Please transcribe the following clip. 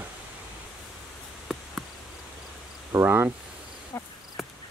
Iran.